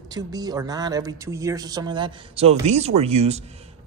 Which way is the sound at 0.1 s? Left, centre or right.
Centre.